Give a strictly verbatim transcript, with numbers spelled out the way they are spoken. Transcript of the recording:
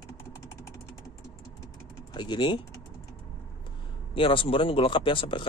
Kayak gini. Ini ras semburan juga lengkap ya, sampai ke